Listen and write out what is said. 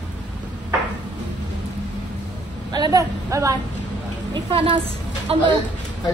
ไปแล้วเด้อ บ๊ายบาย Ich fahr nach andere.